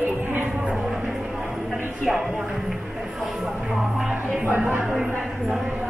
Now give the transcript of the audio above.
อันนี้เขียวเนี่ย